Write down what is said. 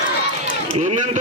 MM.